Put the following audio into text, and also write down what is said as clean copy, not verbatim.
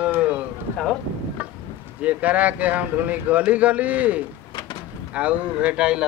का हो? जेकरा के हम ढूंढी गली गली आउ भेटाइल।